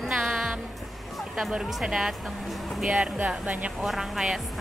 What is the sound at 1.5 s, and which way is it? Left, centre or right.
Speech, centre.